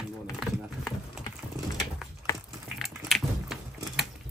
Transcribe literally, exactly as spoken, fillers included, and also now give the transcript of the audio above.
ごのいちな。